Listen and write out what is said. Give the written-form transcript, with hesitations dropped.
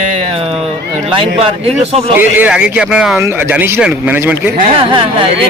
Line পার, এগুলো সব এর আগে কি আপনারা জানিয়েছিলেন ম্যানেজমেন্টকে? হ্যাঁ।